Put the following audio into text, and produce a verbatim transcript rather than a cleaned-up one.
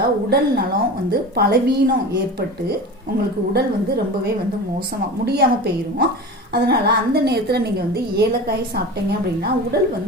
உடல் நலம் வந்து பலவீனம் ஏற்பட்டு உங்களுக்கு உடல் வந்து ரொம்பவே வந்து மோசமாக முடியாமல் போயிடும். அதனால் அந்த நேரத்தில் நீங்கள் வந்து ஏலக்காய் சாப்பிட்டீங்க அப்படின்னா உடல் வந்து.